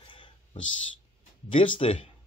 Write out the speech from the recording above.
Was there's the